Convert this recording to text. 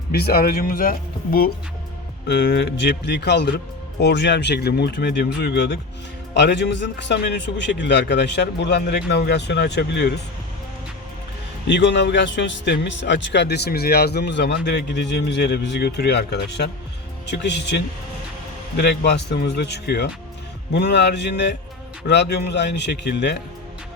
Biz aracımıza bu cepliği kaldırıp orijinal bir şekilde multimedyamızı uyguladık. Aracımızın kısa menüsü bu şekilde arkadaşlar. Buradan direkt navigasyonu açabiliyoruz. Ego navigasyon sistemimiz, açık adresimizi yazdığımız zaman direkt gideceğimiz yere bizi götürüyor arkadaşlar. Çıkış için direkt bastığımızda çıkıyor. Bunun haricinde radyomuz aynı şekilde.